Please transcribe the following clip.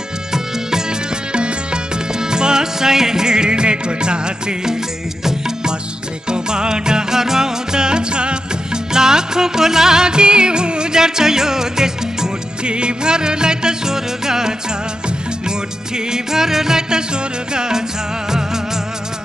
बसाइ हिँड्नेको जातिले बस्नेको बाडा हराउँदछ। लाखौँको लागि उजाड्छ यो देश, मुठीभरलाई त स्वर्ग छ, मुठीभरलाई त स्वर्ग छ।